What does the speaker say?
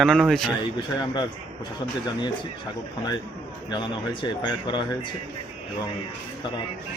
জানানো হয়েছে? হ্যাঁ, এই বিষয়ে আমরা প্রশাসনকে জানিয়েছি, সাগর থানায় জানানো হয়েছে, এফআইআর করা হয়েছে এবং তারা